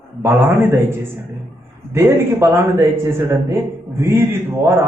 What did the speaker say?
బలాన్ని దయచేశాడు. దేనికి బలాన్ని దయచేశాడంటే వీరి ద్వారా.